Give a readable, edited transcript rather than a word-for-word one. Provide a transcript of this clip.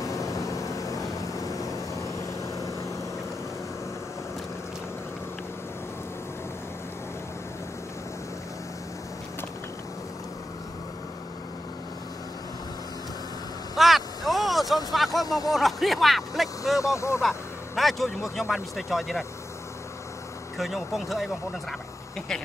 បាទ អូ សូមស្វាគមន៍បងប្អូនអរគ្នា បាទ ភ្លេចមើលបងប្អូន បាទ ណាជួបជាមួយខ្ញុំបាន Mr. Joy ទៀតហើយ។ ឃើញខ្ញុំកំពុងធ្វើអីបងប្អូននឹងស្រាប់ហើយ។